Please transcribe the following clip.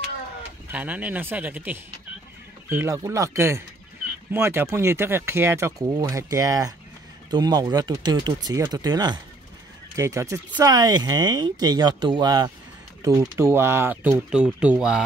Thà nó nên nó sẽ được cái gì? Ừ là cũng lo cơ. Mua cho phong như thế cái kia cho cụ hay tia tu màu rồi tu tư tu chỉ tu tư nè. Chỉ cho cáiใจhẹn chỉ cho tu.